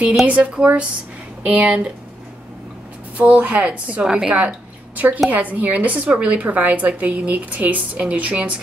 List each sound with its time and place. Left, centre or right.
0.3 s a woman's voice: right
3.2 s a woman's voice: right
4.0 s a woman's voice: centre
4.4 s a woman's voice: right